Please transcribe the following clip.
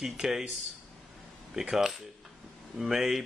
Keycase because it may